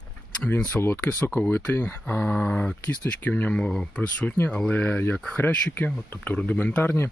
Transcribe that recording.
Він солодкий, соковитий, а кісточки в ньому присутні, але як хрящики, тобто рудиментарні.